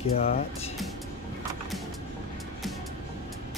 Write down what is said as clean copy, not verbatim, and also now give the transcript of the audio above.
Got.